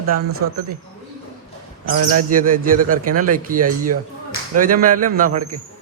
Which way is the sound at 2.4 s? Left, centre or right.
Right.